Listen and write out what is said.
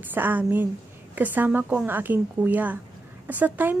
Sa amin. Kasama ko ang aking kuya. At sa time